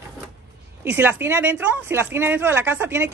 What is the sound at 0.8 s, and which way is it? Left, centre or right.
Speech, centre.